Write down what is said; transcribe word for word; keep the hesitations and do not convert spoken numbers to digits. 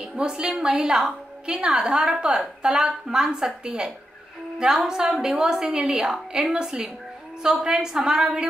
मुस्लिम महिला किन आधार पर तलाक मांग सकती है? Grounds of divorce in India and Muslim. So friends, हमारा वीडियो।